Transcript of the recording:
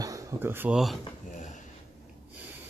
Look at the floor. Yeah.